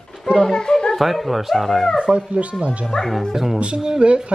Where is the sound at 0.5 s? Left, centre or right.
Left.